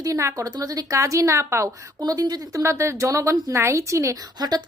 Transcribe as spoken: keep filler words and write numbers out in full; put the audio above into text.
যদি না করো, তোমরা যদি কাজই না পাও, কোনোদিন যদি তোমরা জনগণ নাই চিনে, হঠাৎ।